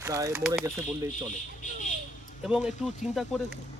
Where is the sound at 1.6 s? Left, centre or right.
Left.